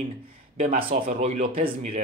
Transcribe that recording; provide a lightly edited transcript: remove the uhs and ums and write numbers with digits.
به مصاف روی لوپز می‌ره.